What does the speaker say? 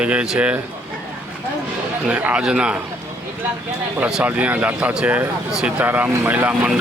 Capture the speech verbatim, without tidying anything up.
ગઈ છે અને આજના પ્રસાદીના દાતા છે સીતારામ મહિલા મંડળ.